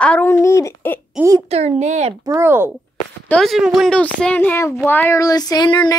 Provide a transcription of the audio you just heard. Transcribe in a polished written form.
I don't need Ethernet, bro. Doesn't Windows 7 have wireless internet?